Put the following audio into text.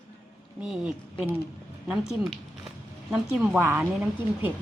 มีอีกเป็นน้ำจิ้ม น้ำจิ้มหวานนี่น้ำจิ้มเผ็ด